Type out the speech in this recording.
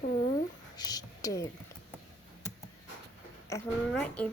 Hosted. এখন আমরা।